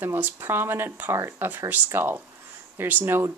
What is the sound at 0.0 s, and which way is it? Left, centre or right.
Speech, right.